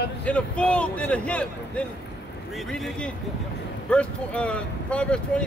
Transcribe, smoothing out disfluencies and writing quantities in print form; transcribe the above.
And a fool than a him. Then read it again. Verse Proverbs 20.